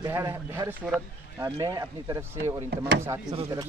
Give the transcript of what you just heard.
बहर सूरत मैं अपनी तरफ से और इन तमाम साथियों की तरफ।